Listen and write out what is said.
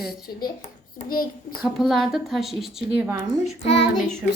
İşçiliği. Biz buraya gitmiş. Kapılarda taş işçiliği varmış. Bununla Herhalde meşhur.